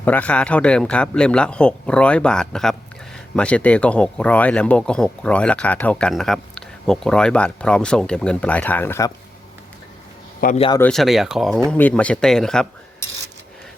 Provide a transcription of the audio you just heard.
ราคาเท่าเดิมครับ เล่มละ 600 บาทนะครับ มาเชเต้ก็ 600แลมโบ้ก็ 600 ราคาเท่ากันนะครับ 600 บาทพร้อมส่งเก็บเงินปลายทางนะครับ ความยาวโดยเฉลี่ยของมีดมาเชเต้นะครับ